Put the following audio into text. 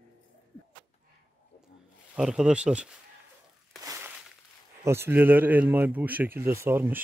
Arkadaşlar, fasulyeler elmayı bu şekilde sarmış.